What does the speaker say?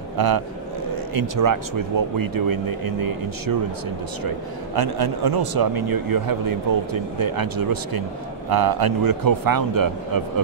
interacts with what we do in the insurance industry. And also, I mean, you're heavily involved in the Anglia Ruskin, and we're a co-founder of